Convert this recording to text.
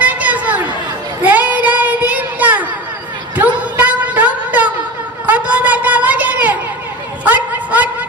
নাচে শোন, রেই রেই দিন দাম, ঠুং টাং ঢং ঢং, কত ব্যথা বাজে রে, ফট ফট।